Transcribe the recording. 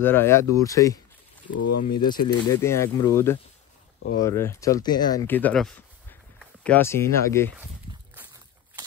नज़र आया दूर से ही, तो हम इधर से ले लेते हैं एक अमरूद और चलते हैं इनकी तरफ। क्या सीन आगे।